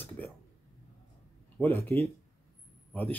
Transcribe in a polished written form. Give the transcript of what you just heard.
بها، ولكن غاديش.